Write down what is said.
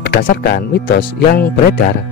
Berdasarkan mitos yang beredar,